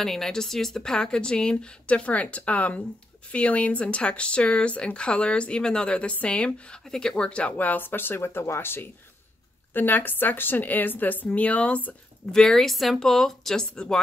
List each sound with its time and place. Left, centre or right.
0.0 s a woman's voice: centre; by 11.9 s left
12.3 s a woman's voice: centre